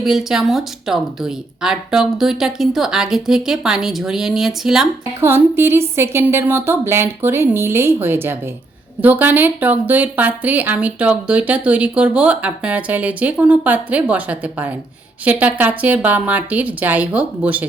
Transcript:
Table চামচ টক দই। আর টক দইটা কিন্তু আগে থেকে পানি ঝরিয়ে নিয়েছিলাম। এখন 30 সেকেন্ডের মতো ব্লেন্ড করে নিলেই হয়ে যাবে। দোকানের টক দইয়ের পাত্রে আমি টক দইটা তৈরি করব। আপনারা চাইলে যে কোনো পাত্রে বসাতে পারেন, সেটা কাচের বা মাটির যাই হোক বসে।